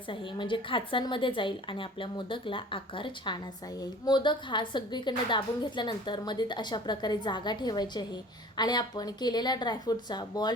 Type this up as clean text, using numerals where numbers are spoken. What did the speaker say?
आहे, म्हणजे खाचांमध्ये जाईल आणि आपल्या मोदकला आकार छान असा येईल. मोदक हा सगळीकडे दाबून घेतल्यानंतर मध्ये अशा प्रकारे जागा ठेवायची आहे आणि आपण केलेला ड्रायफ्रूटचा बॉल.